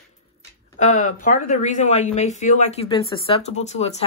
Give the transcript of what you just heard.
Part of the reason why you may feel like you've been susceptible to attack.